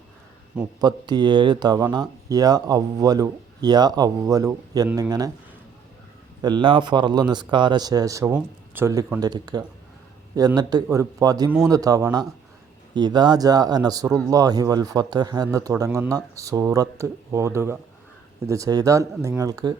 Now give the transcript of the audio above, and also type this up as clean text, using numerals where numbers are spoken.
37 തവണ യാ അവ്വലു യാ അവ്വലു എന്നിങ്ങനെ എല്ലാ ഫർള് നിസ്കാര ശേഷവും ചൊല്ലിക്കൊണ്ടിരിക്കുക. എന്നിട്ട് ഒരു 13 തവണ ഇദാ ജാ നസ്റുല്ലാഹി വൽ ഫത്ഹ് എന്ന് തുടങ്ങുന്ന സൂറത്ത് ഓതുക. ഇത് ചെയ്താൽ നിങ്ങൾക്ക്